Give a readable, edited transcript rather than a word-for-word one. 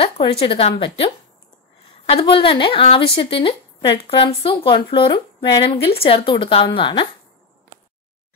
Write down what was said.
കുഴച്ചെടുക്കാൻ പറ്റും. അതുപോലെ തന്നെ ആവശ്യത്തിന് ബ്രെഡ് ക്രംസും കോൺഫ്ലോറും വേണമെങ്കിൽ ചേർത്ത് കൊടുക്കാവുന്നതാണ്.